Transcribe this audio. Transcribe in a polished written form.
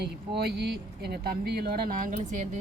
இன்னைக்கு போய் எங்கள் தம்பிகளோட நாங்களும் சேர்ந்து.